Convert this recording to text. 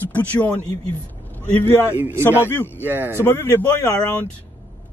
To put you on if you are some of you, yeah. Some of you, they born you around.